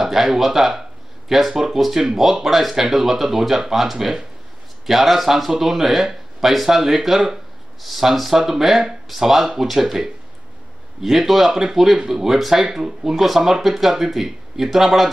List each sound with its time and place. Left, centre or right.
0.0 s speech: centre